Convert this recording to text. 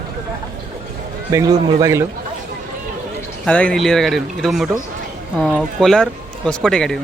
ಬೆಂಗಳೂರು ಮುಳಬಾಗಿಲು. ಅದಾಗಿ ಇಲ್ಲಿರೋ ಗಾಡಿ ಇದು ಬಂದ್ಬಿಟ್ಟು ಕೋಲಾರ ಹೊಸಕೋಟೆ ಗಾಡಿ.